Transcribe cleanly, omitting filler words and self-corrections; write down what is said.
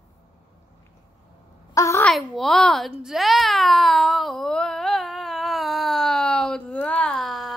I want out.